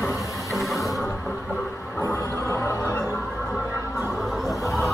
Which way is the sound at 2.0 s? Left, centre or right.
Left.